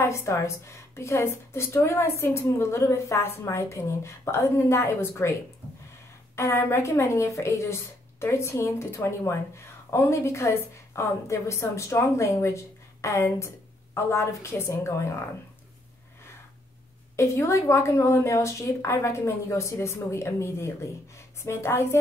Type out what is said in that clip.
5 stars because the storyline seemed to move a little bit fast in my opinion, but other than that, it was great. And I'm recommending it for ages 13 to 21, only because there was some strong language and a lot of kissing going on. If you like rock and roll and Meryl Streep, I recommend you go see this movie immediately. Samantha Alexander.